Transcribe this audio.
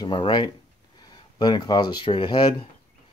To my right, linen closet straight ahead.